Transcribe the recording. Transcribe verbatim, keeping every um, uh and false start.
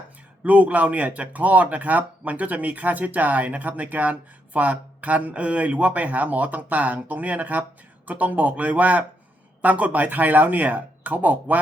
ลูกเราเนี่ยจะคลอดนะครับ มันก็จะมีค่าใช้จ่ายนะครับในการฝากครรภ์เอยหรือว่าไปหาหมอต่างๆ ตรงเนี้ยนะครับ ก็ต้องบอกเลยว่า ตามกฎหมายไทยแล้วเนี่ยเขาบอกว่า